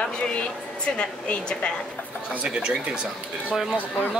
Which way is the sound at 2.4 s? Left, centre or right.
Centre.